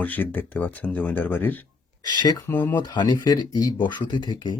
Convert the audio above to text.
মসজিদ দেখতে পাচ্ছেন জমিদার বাড়ির। শেখ মোহাম্মদ হানিফের এই বসতি থেকে।